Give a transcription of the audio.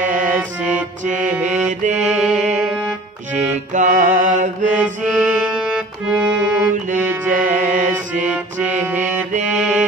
जैसे चेहरे, ये कागजी फूल जैसे चेहरे।